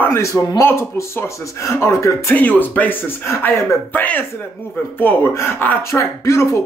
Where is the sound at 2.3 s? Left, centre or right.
Left.